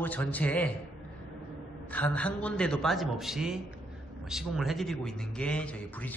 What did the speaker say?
전체에 단 한 군데도 빠짐없이 시공을 해드리고 있는 게 저희 브리즈.